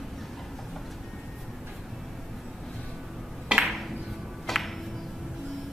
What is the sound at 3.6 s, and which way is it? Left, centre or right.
Music, centre.